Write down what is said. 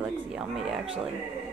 Looks yummy, actually.